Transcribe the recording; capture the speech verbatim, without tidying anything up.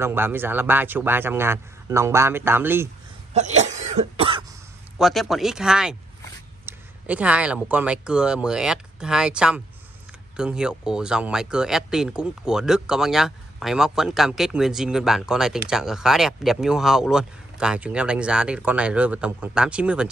Đồng bán với giá là ba triệu ba trăm ngàn, nòng ba mươi tám ly. Qua tiếp con ích hai. ích hai là một con máy cưa em ét hai trăm, thương hiệu của dòng máy cưa Estin cũng của Đức các bác nhá. Máy móc vẫn cam kết nguyên zin nguyên bản. Con này tình trạng khá đẹp, đẹp như hoa hậu luôn. Cả chúng em đánh giá thì con này rơi vào tầm khoảng tám chín mươi phần trăm.